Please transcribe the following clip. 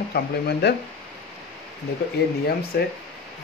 Complement. देखो ये नियम से।